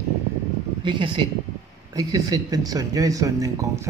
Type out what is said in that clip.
ลิขสิทธิ์ ลิขสิทธิ์เป็นส่วนย่อยส่วนหนึ่งของท